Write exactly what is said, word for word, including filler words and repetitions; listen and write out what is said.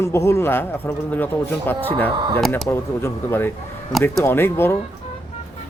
বহুল না, এখনো পর্যন্ত আমি অত ওজন পাচ্ছি না, জানি না পরবর্তী ওজন হতে পারে। দেখতে অনেক বড়।